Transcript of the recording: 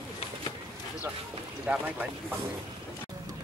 ពីដើមហើយកន្លែង។